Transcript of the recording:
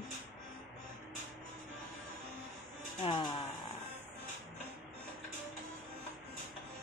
Ah.